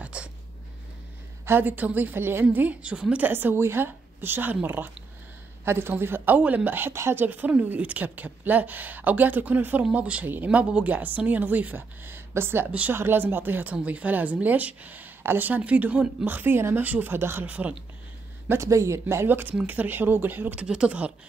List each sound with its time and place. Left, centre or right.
0.0 s a sound: centre
1.4 s a woman's voice: right
7.2 s a woman's voice: right
17.5 s speech: right
18.5 s a woman's voice: right
20.6 s speech: centre